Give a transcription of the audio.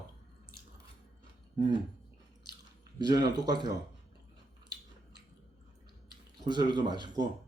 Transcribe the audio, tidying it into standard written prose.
이전이랑 똑같아요. 콘세르도 맛있고.